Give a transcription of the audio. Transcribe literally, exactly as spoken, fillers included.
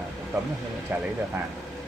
Cũng cấm rồi nhưng mà chả lấy được hàng.